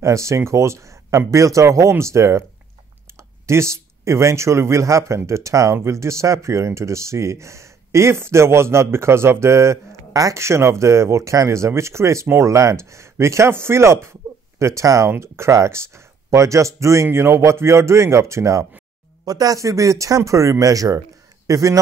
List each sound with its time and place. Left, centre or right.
0.0 s speech: right
19.2 s speech: right